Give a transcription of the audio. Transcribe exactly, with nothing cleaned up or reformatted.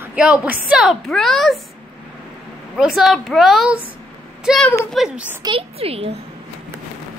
Yo, what's up, bros? What's up, bros? Today we're gonna play some Skate three.